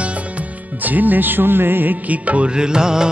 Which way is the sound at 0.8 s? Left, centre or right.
Right.